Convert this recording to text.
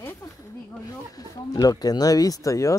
Eso te digo yo, que cómo. Lo que no he visto yo.